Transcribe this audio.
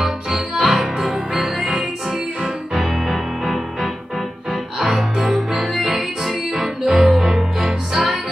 I don't relate to you. I don't relate to you, no. 'Cause I